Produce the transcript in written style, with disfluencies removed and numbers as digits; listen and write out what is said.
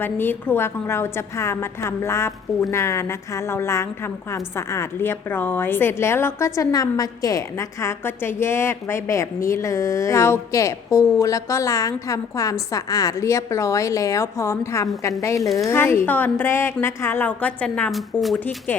วันนี้ครัวของเราจะพามาทำลาบปูนานะคะ เราล้างทำความสะอาดเรียบร้อย เสร็จแล้วเราก็จะนำมาแกะนะคะ ก็จะแยกไว้แบบนี้เลย เราแกะปูแล้วก็ล้างทำความสะอาดเรียบร้อยแล้วพร้อมทำกันได้เลย ขั้นตอนแรกนะคะ เราก็จะนำปูที่แกะ